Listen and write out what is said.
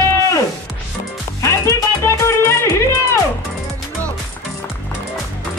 Happy birthday to real hero.